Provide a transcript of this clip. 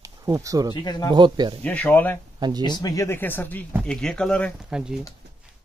खूबसूरत, ठीक है जनाब, बहुत प्यारे। ये शॉल है। हाँ जी। इसमें ये देखें सर जी, एक ये कलर है। हाँ जी।